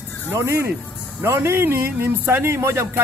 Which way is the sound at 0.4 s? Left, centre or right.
Right.